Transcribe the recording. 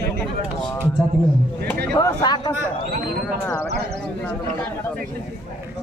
ಸಾಕ.